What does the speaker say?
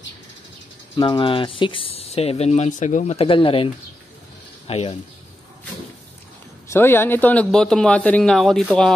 Mga 6-7 months ago. Matagal na rin. Ayun. So, ayan. Ito, nag-bottom watering na ako dito.